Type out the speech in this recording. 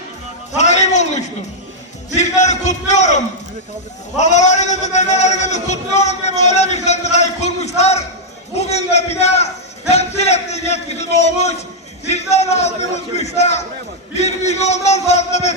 Sahip olmuştur. Sizleri kutluyorum. Babalarınızı, dedelerinizi kutluyorum diye böyle bir sendikayı kurmuşlar. Bugün de bize temsil ettiği yetkisi doğmuş. Sizlerle aldığımız güçle 1 milyondan fazla.